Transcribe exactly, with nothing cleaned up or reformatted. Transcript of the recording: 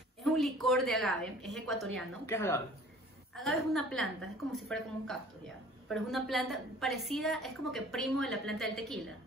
Es un licor de agave, es ecuatoriano. ¿Qué es agave? Agave es una planta, es como si fuera como un cactus ya. Pero es una planta parecida, es como que primo de la planta del tequila.